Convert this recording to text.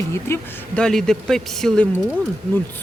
Далі йде Пепсі Лимон, 0.